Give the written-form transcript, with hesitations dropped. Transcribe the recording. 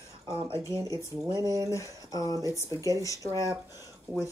Again, it's linen. It's spaghetti strap with